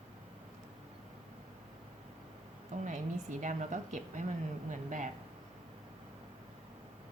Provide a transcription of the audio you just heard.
ตรงไหนมีสีดำเราก็เก็บให้มันเหมือนแบบ